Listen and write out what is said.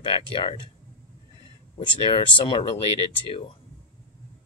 Backyard, which they are somewhat related to.